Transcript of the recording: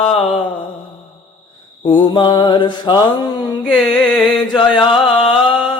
উমার সঙ্গে জয়া।